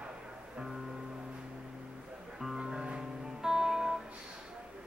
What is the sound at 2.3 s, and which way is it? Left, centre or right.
Music, centre.